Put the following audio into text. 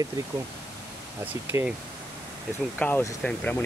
Eléctrico, así que es un caos esta empresa.